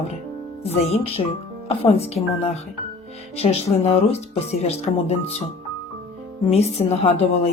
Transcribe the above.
За іншою – афонські монахи, що йшли на Русь по Сіверському Донцю. Місце нагадувало.